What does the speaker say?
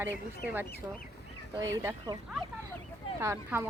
আরে বুঝতে পারছো তো। এই দেখো, আর থামো।